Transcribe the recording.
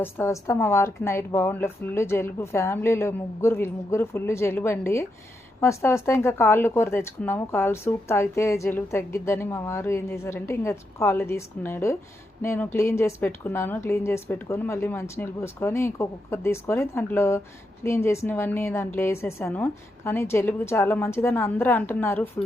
వస్తా వస్తా మా వారికి నైట్ బాగుండలే, ఫుల్ జలుబు. ఫ్యామిలీలో ముగ్గురు, వీళ్ళు ముగ్గురు ఫుల్ జలుబు అండి. వస్తా వస్తా ఇంకా కాళ్ళు కూర తెచ్చుకున్నాము. కాళ్ళు సూప్ తాగితే జలుబు తగ్గిద్దని మా వారు ఏం చేశారంటే ఇంకా కాళ్ళు తీసుకున్నాడు. నేను క్లీన్ చేసి పెట్టుకున్నాను. క్లీన్ చేసి పెట్టుకొని మళ్ళీ మంచినీళ్ళు పోసుకొని ఇంకో కుక్కర్ తీసుకొని దాంట్లో క్లీన్ చేసినవన్నీ దాంట్లో వేసేసాను. కానీ జలుబుకి చాలా మంచిదని అందరూ అంటున్నారు. ఫుల్.